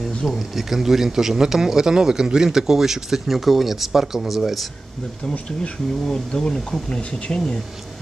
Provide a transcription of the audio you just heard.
Золото. И кандурин тоже. Но это новый кандурин, такого еще, кстати, ни у кого нет. Спаркл называется. Да, потому что, видишь, у него довольно крупное сечение.